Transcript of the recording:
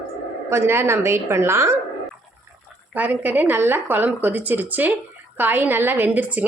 கொஞ்ச நேரம் நம்ம வெயிட் பண்ணலாம். பாருங்க, நல்லா குழம்பு கொதிச்சிருச்சு. காய் நல்லா வெந்துருச்சுங்க.